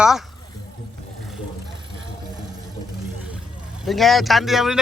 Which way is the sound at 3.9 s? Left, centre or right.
Centre.